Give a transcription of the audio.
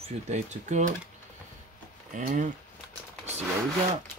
Few days to go and see what we got.